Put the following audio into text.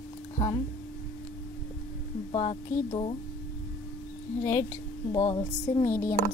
हम बाकी दो रेड बॉल से मीडियम।